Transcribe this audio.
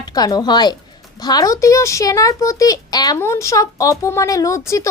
আটকানো হয়। ভারতীয় সেনার প্রতি এমন সব অপমানে লজ্জিত।